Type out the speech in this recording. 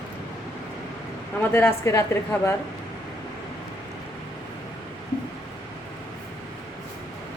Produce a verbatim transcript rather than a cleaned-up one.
আমাদের আজকে রাতের খাবার।